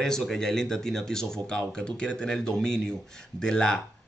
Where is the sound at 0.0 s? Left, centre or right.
Centre.